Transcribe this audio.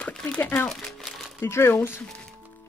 Quickly get out the drills.